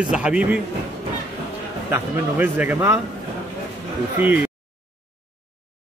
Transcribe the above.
مز حبيبي، تحت منه مز يا جماعة. وفي.